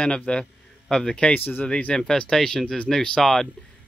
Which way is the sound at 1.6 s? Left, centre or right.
Centre.